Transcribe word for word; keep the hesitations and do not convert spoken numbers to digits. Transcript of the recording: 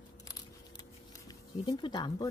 이름표도 안 버려.